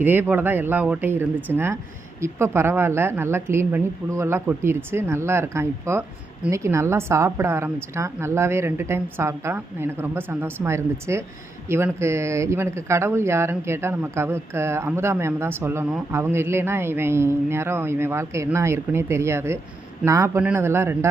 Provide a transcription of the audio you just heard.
இதே போல் தான் எல்லா ஓட்டையும் இருந்துச்சுங்க. இப்போ பரவாயில்ல, நல்லா க்ளீன் பண்ணி புழுவெல்லாம் கொட்டிருச்சு, நல்லா இருக்கான். இப்போது இன்றைக்கி நல்லா சாப்பிட ஆரம்பிச்சிட்டான். நல்லாவே 2 டைம் சாப்பிட்டான். எனக்கு ரொம்ப சந்தோஷமாக இருந்துச்சு. இவனுக்கு கடவுள் யாருன்னு கேட்டால் நம்ம அமுதா மேம் தான் சொல்லணும். அவங்க இல்லைன்னா இவன் நேரம் இவன் வாழ்க்கை என்ன ஆயிருக்குன்னே தெரியாது. நான் பண்ணினதெல்லாம்.